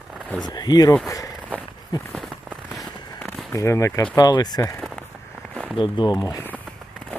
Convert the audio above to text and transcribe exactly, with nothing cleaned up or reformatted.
З гірок. Вже накаталися додому.